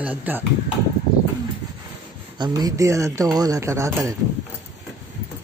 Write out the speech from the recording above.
అంతా ఆ మీది అదంతా పోవాలి, అట్లా రాకలేదు.